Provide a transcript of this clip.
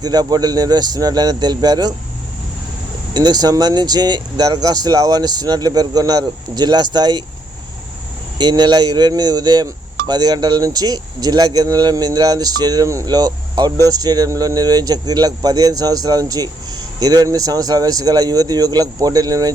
క్రీడా పోటీలు నిర్వహిస్తున్నట్లు ఆయన తెలిపారు. ఇందుకు సంబంధించి దరఖాస్తులు ఆహ్వానిస్తున్నట్లు పేర్కొన్నారు. జిల్లా స్థాయి ఈ నెల 28 ఉదయం 10 గంటల నుంచి జిల్లా కేంద్రంలో ఇందిరాగాంధీ స్టేడియంలో, అవుట్డోర్ స్టేడియంలో నిర్వహించే క్రీడలకు 15 సంవత్సరాల నుంచి 28 సంవత్సరాల వయసు గల యువతి యువకులకు పోటీలు నిర్వహించారు.